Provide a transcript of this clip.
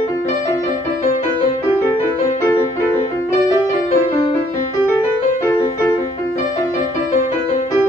(no speech)